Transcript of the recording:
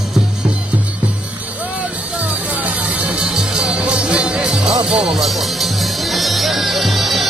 Po, valla, po.